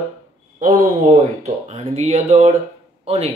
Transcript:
અણુ હોય તો આણ્વીય દળ અને